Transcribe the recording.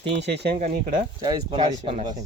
300 शेंग आणि इकडं 40 50 40 50 शेंग.